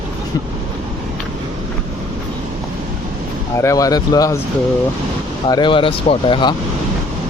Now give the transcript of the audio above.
आऱ्या वाऱ्यातला Aareware spot आहे हा.